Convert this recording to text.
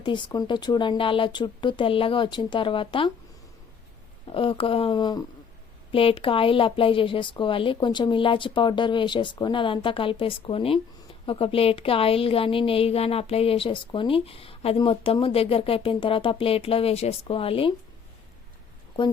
తీసుకుంటే చూడండి, అలా చుట్టూ తెల్లగా వచ్చిన తర్వాత ఒక ప్లేట్కి ఆయిల్ అప్లై చేసేసుకోవాలి. కొంచెం ఇలాచి పౌడర్ వేసేసుకొని అదంతా కలిపేసుకొని ఒక ప్లేట్కి ఆయిల్ కానీ నెయ్యి కానీ అప్లై చేసేసుకొని అది మొత్తము దగ్గరకు అయిపోయిన తర్వాత ఆ ప్లేట్లో వేసేసుకోవాలి. కొంచెం.